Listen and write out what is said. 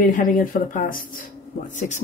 Been having it for the past, what, 6